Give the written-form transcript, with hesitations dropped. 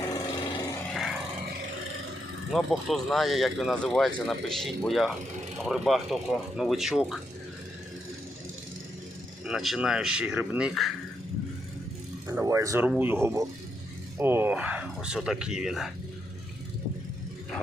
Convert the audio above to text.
Ну, або хто знає, як він називається, напишіть, бо я в грибах тільки новичок. Начинаючий грибник. Давай зорву його, бо. О, ось отакий він.